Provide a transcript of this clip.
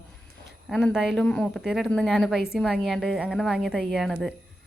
അങ്ങനെ എന്തായാലും മൂപ്പത്തിയുടെ അടുത്ത് നിന്ന് ഞാൻ പൈസയും വാങ്ങിയാണ്ട് അങ്ങനെ വാങ്ങിയ തയ്യാണത്.